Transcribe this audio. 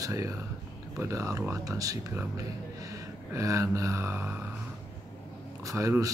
Saya kepada arwah Tan Sri P. Ramlee. And Fairuz.